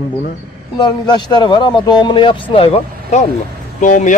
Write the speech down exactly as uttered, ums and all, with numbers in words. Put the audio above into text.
Bunu. Bunların ilaçları var ama doğumunu yapsın hayvan. Tamam mı? Doğumu.